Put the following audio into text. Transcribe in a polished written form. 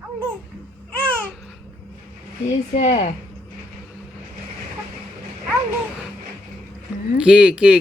কি হয়েছে? কি কি?